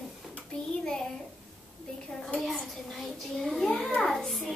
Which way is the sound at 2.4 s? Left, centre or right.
Centre.